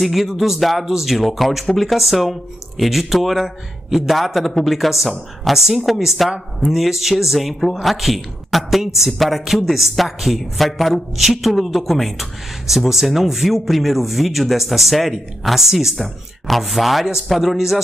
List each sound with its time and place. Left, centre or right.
0.0 s a woman's voice: centre